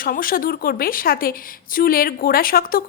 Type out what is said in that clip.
সমস্যা দূর করবে, সাথে চুলের গোড়া শক্ত।